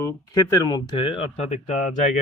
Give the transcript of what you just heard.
ক্ষেতের মধ্যে, অর্থাৎ একটা জায়গা।